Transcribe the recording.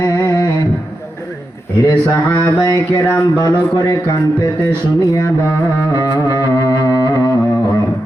এরে সাহাবায়ে কেরাম, ভালো করে কান পেতে শুনিয়া।